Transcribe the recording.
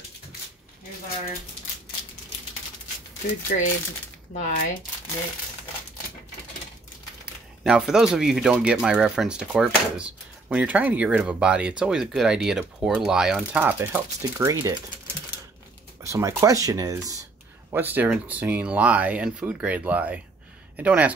Here's our food grade lye mix. Now, for those of you who don't get my reference to corpses, when you're trying to get rid of a body, it's always a good idea to pour lye on top. It helps degrade it. So my question is, what's the difference between lye and food grade lye? And don't ask